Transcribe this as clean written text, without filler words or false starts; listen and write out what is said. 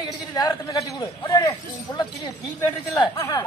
இடிச்சிட்டு வேற தின்னு கட்டி கொடு. உன் புள்ள டீ பேண்டுச்சுல்ல.